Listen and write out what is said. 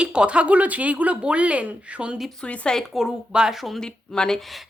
এই কথাগুলো যেইগুলো বললেন, সন্দীপ সুইসাইড করুক বা সন্দীপ মানে